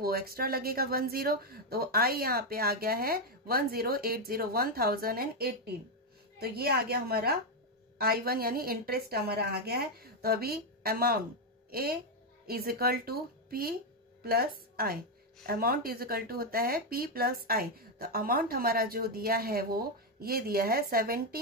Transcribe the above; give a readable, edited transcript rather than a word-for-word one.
वो एक्स्ट्रा लगेगा 10। तो आई यहाँ पे आ गया है 1080, 1080। तो ये आ गया हमारा I1 यानी इंटरेस्ट हमारा आ गया है। तो अभी amount A is equal to P plus I, amount is equal to होता है P plus I. तो अमाउंट हमारा जो दिया है वो ये दिया है 17।